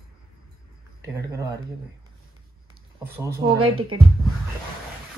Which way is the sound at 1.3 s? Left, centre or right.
Centre.